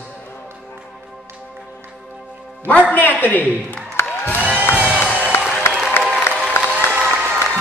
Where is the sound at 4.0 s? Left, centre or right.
Left.